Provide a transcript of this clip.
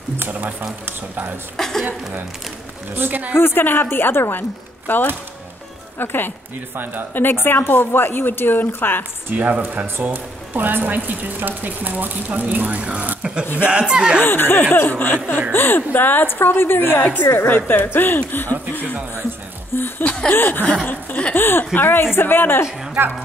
Instead of my phone, so it dies. Yep. And then just Who's going to have the other one? Bella? Yeah. Okay. Need to find out an example of what you would do in class. Do you have a pencil? Hold on, my teacher's about to take my walkie-talkie. Oh my god. That's the accurate answer right there. That's probably very accurate right there. I don't think she was on the right channel. All right, Savannah. Got